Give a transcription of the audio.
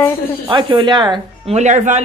Olha que olhar. Um olhar